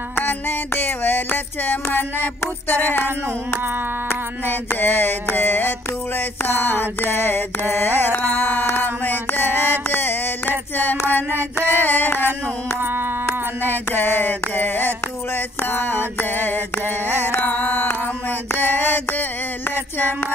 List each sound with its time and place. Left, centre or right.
0.1 s music: left
2.7 s mantra: left
4.1 s mantra: left
8.6 s a sound: left
13.6 s mantra: left
18.5 s music: left